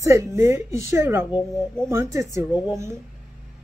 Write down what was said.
Tẹ̀lé iṣẹ́ ìràwọ̀ wọn, wọ́n máa ń tètè rọ́wọ́ mú.